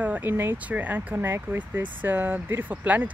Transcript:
in nature and connect with this beautiful planet.